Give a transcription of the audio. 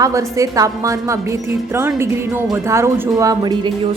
વર્ષે તાપમાનમાં 2થી 3 ડિગ્રીનો વધારો જોવા મળી રહ્યો.